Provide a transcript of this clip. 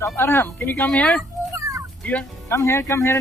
Arham, can you come here? You come here, come here.